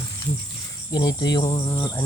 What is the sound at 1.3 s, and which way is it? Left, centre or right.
Insect, left.